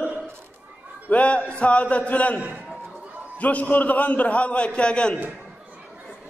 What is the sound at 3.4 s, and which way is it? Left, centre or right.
A man's voice, left.